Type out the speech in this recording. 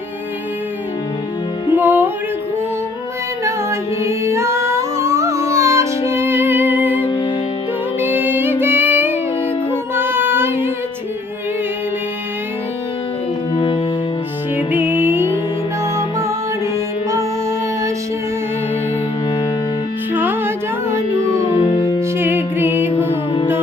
মোর ঘুম নাহি আসে, তুমি যে ঘুমাইছিলে সেদিন আমার পাশে, সাজানো সে গৃহ।